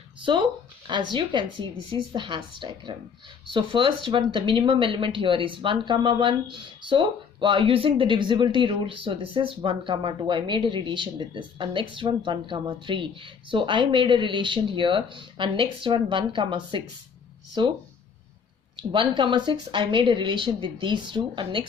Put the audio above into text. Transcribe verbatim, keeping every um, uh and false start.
So as you can see, this is the hash diagram. So first one, the minimum element here is one comma one. So uh, using the divisibility rule, so this is one comma two. I made a relation with this. And next one, one comma three. So I made a relation here. And next one, one comma six. So one comma six, I made a relation with these two. And next